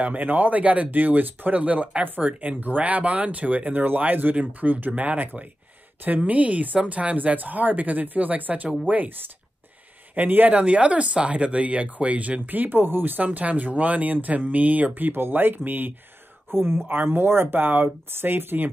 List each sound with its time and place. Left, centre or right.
0.0 s speech: right
15.0 s speech: right